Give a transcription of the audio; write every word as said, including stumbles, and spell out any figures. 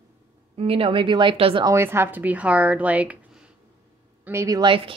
You know, maybe life doesn't always have to be hard. Like, maybe life